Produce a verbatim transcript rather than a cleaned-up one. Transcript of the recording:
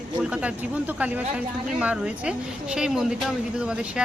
কলকাতার জীবন্ত কালীমা শ্যামসুন্দরী মা রয়েছে, সেই মন্দিরটাও আমি কিন্তু তোমাদের শেয়ার।